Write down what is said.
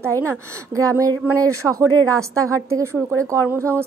তাই না? গ্রামের মানে শহরের রাস্তাঘাট থেকে শুরু করে কর্মসংস্থান।